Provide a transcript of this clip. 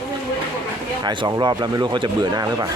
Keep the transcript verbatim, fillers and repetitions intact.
ถ่ายสองรอบแล้วไม่รู้เขาจะเบื่อหน้าหรือเปล่า